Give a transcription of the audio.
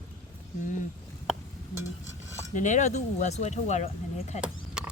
နည်းနည်းတော့သူ့အူကဆွဲထုတ်ရတော့နည်းနည်းခက်တယ်။